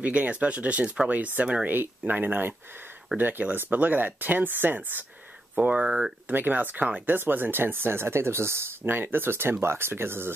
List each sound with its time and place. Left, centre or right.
0.0 s speech: right
5.6 s speech: right
6.2 s speech: right
8.8 s speech: right